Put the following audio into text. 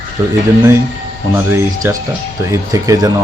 তো এই জন্যই ওনার এই চেষ্টা। তো এর থেকে যেন।